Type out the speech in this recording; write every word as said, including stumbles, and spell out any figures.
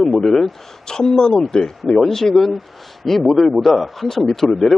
모델은 천만 원대. 근데 연식은 이 모델보다 한참 밑으로 내려.